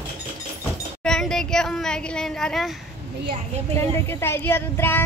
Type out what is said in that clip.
Friend देखिए हम Maggi लेने जा रहे हैं। भैया आ गए, फ्रेंड देखिए ताई जी और रुद्रा।